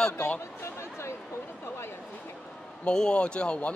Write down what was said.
度講。張輝最好都講話楊紫瓊。冇喎，最後揾。